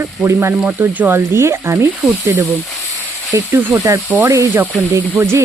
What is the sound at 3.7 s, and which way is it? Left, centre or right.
Speech, right.